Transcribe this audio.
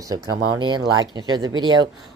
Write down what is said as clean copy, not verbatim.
So come on in, like and share the video.